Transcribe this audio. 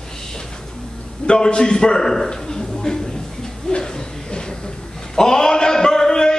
Double cheeseburger. All that burger they